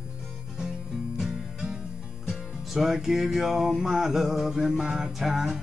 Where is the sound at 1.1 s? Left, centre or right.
Centre.